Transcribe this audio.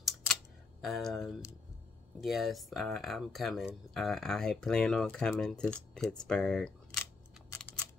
Yes, I'm coming. I plan on coming to Pittsburgh.